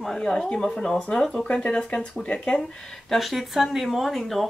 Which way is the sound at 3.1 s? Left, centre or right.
Centre.